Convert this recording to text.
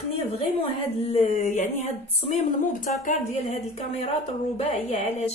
Vraiment هاد التصميم المبتكر ديال هاد الكاميرات الرباعية على.